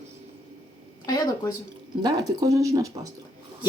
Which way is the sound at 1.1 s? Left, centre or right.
Centre.